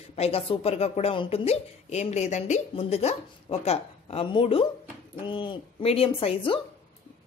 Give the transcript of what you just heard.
పైగా సూపర్గా కూడా ఉంటుంది. ఏం లేదండి, ముందుగా ఒక 3 మీడియం సైజు